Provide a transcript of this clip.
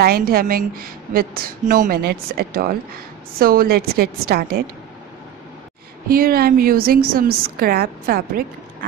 Blind hemming with no minutes at all. So let's get started. Here I am using some scrap fabric.